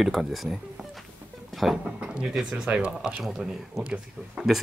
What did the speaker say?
りる感じですね。はい。入店する際は足元にお気をつけください。です。